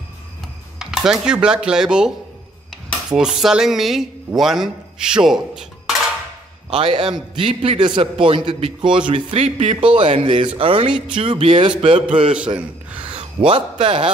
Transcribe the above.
Thank you, Black Label, for selling me one short. I am deeply disappointed because we're three people and there's only two beers per person. What the hell?